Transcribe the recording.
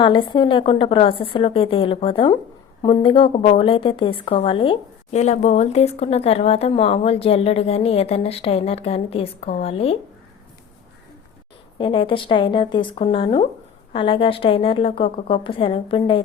ఆలస్యం లేకుండా ప్రాసెస్లోకి అయితే వెళ్ళిపోదాం. ముందుగా ఒక బౌల్ అయితే తీసుకోవాలి. ఇలా బౌల్ తీసుకున్న తర్వాత మామూలు జల్లెడు కానీ ఏదైనా స్టైనర్ కానీ తీసుకోవాలి. నేనైతే స్టైనర్ తీసుకున్నాను. అలాగే ఆ స్టైనర్లోకి ఒక కప్పు శనగపిండి.